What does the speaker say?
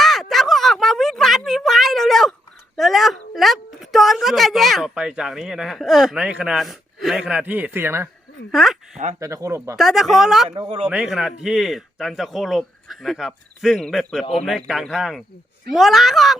เจ้าก็ออกมาวิดวาดวิวายเร็วเร็วเร็วเร็วๆแล้วโจรก็จะแย่ง ช่วงตอนต่อไปจากนี้นะฮะ เออ ในขณะที่สี่อย่างนะ ฮะ จันทโครบอ่ะ จะโคลบ ในขณะที่จันทโครบนะครับ ซึ่งได้เปิดอมในกลางทาง โมลาก็ออก